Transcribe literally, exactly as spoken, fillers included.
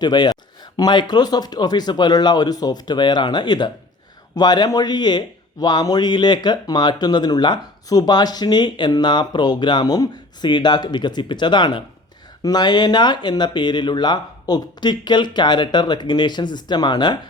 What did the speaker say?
Ware. Microsoft office പോലുള്ള ഒരു software ആണ് ഇത്. വരമൊഴിയെ വാമൊഴിയിലേക്ക് മാറ്റുന്നതിനുള്ള സുഭാഷിണി എന്ന പ്രോഗ്രാമും സിഡാക് വികസിപ്പിച്ചതാണ്. നയന എന്ന പേരിലുള്ള optical character recognition സിസ്റ്റമാണ്.